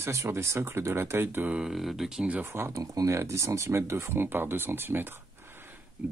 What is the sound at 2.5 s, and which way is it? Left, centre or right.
Speech, right.